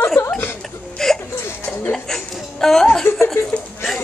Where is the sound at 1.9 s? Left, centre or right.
Centre.